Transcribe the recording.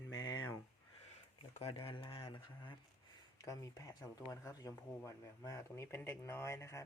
แมว แล้วก็ด้านล่างนะครับ ก็มีแพะสองตัวนะครับสีชมพูหวานแหววมาก ตรงนี้เป็นเด็กน้อยนะครับ